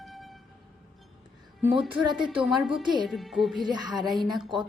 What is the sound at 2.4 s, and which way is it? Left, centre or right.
Music, centre.